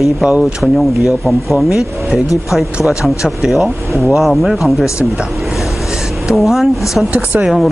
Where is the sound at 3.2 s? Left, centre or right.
Centre.